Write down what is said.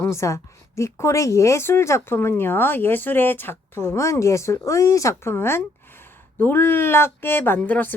명사. 니콜의 예술 작품은요. 예술의 작품은, 예술의 작품은 놀랍게 만들었습니다.